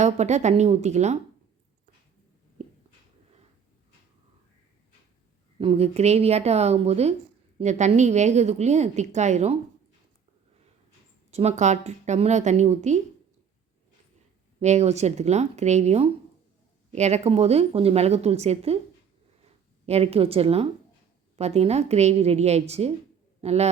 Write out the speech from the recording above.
தேவைப்பட்டால் தண்ணி ஊற்றிக்கலாம். நமக்கு கிரேவியாட்டம் ஆகும்போது இந்த தண்ணி வேகிறதுக்குள்ளேயும் திக்காயிரும். சும்மா கால் டம்ளர் தண்ணி ஊற்றி வேக வச்சு எடுத்துக்கலாம். கிரேவியும் இறக்கும்போது கொஞ்சம் மிளகுத்தூள் சேர்த்து இறக்கி வச்சிடலாம். பார்த்திங்கன்னா கிரேவி ரெடி ஆயிடுச்சு. நல்லா.